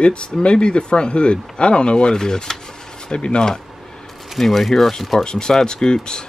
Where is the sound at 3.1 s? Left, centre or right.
Left.